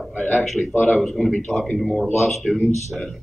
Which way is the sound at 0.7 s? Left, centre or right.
Left.